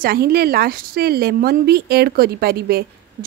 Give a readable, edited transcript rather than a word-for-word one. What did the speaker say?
ଚାହିଁଲେ ଲାଷ୍ଟରେ lemon B Ed କରିପାରିବେ।